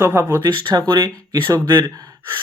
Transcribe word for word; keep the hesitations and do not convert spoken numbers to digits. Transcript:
সভা প্রতিষ্ঠা করে কৃষকদের।